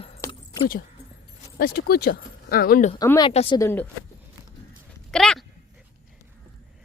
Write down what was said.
కూర్చో, ఫస్ట్ కూర్చో. ఉండు, అమ్మ అట్ట వస్తుంది, ఉండు. క్రా.